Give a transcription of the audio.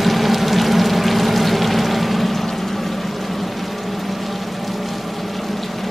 (no speech)